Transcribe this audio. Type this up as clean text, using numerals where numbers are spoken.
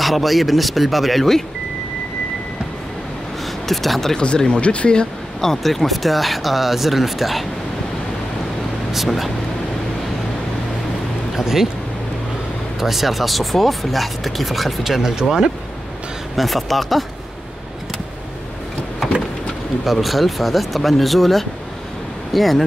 كهربائية بالنسبة للباب العلوي، تفتح عن طريق الزر اللي موجود فيها أو عن طريق مفتاح، زر المفتاح. بسم الله. هذه هي. طبعا السيارة ثلاث صفوف، لاحظ التكييف الخلفي جاي من الجوانب، منفذ طاقة. الباب الخلف هذا طبعا نزوله يعني.